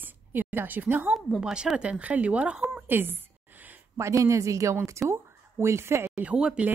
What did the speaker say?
إذا شفناهم مباشرة نخلي وراهم is، بعدين ننزل going to والفعل هو play.